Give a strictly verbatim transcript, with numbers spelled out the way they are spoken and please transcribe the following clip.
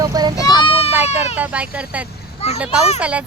तोपर्यंत थांबून बाय करतात, बाय करतात. म्हटलं पाऊस आला.